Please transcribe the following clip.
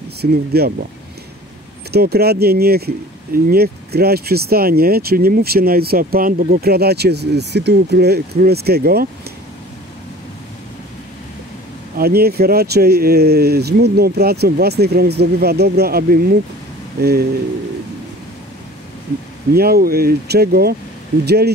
Synów diabła. Kto kradnie, niech kraść przestanie, czyli nie mówcie na Jezusa Pan, bo go kradacie z tytułu królewskiego, a niech raczej żmudną pracą własnych rąk zdobywa dobra, aby mógł miał czego udzielić.